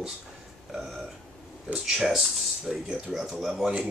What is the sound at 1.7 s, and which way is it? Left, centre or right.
Speech, centre.